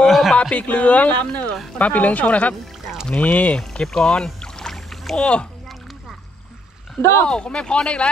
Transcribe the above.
ปลาปีกเหลือง ปลาปีกเหลืองโชว์หนะครับ นี่เก็บก่อน โอ้ โดคุณแม่พรได้อีกแล้